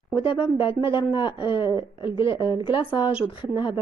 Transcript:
ودابا من بعد ما درنا ال glaçage ودخلناها.